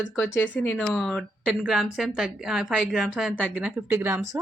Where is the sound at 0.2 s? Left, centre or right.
Left.